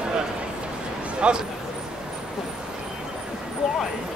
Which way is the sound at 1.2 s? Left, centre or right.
Right.